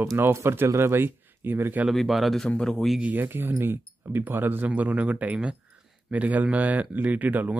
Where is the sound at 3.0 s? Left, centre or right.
Right.